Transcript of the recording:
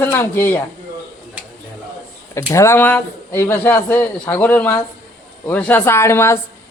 নাম কি? ইয়া ঢেলা মাছ। এই পাশে আছে সাগরের মাছ, ওই পাশে আছে আড় মাছ।